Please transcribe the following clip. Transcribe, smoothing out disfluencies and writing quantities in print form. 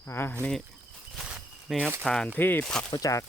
นี่ครับถ่านที่เผาจาก